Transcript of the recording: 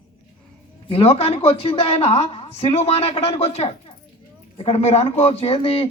ఈ లోకానికి వచ్చింది ఆయన సిలువ మానెక్కడానికి వచ్చాడు. ఇక్కడ మీరు అనుకోవచ్చు, ఏంది?